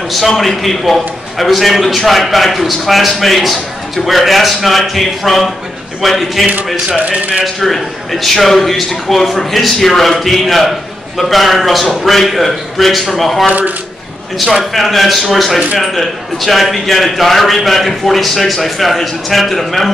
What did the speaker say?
So many people. I was able to track back to his classmates, to where Ask Not came from. It came from his headmaster. It showed, he used to quote from his hero, Dean LeBaron Russell Briggs from Harvard. And so I found that source. I found that Jack began a diary back in '46. I found his attempt at a memoir.